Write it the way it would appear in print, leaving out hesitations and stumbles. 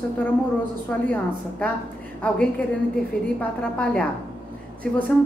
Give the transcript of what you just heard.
Setor amoroso, a sua aliança, tá? Alguém querendo interferir para atrapalhar. Se você não